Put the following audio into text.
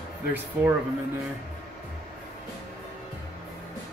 There's four of them in there.